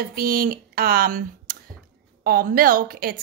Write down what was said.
Being all milk, it's